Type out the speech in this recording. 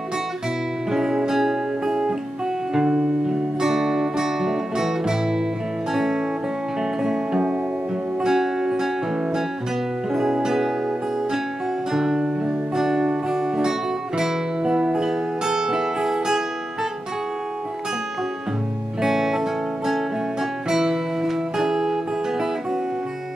(no speech)